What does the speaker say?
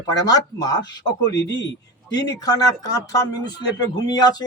পরমাত্মা সকলেরই তিনখানা কাঁথা মিনুস লেপে ঘুমিয়ে আছে।